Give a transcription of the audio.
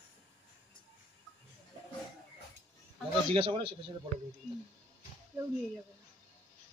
জিজ্ঞাসা করে সেটা সেটা বলে। কেউ নিয়ে যাবে না।